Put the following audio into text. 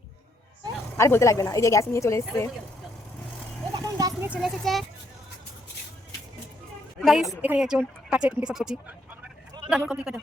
আর বলতে লাগবে না, এই যে গ্যাস নিয়ে চলে এসেছে। গাছ নিয়ে চলে এসেছে। গাইস, এখানে একজন কাটছে সব সবজি। গাজর কমপ্লিট।